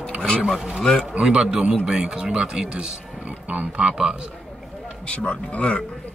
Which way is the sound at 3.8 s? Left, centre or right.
Centre.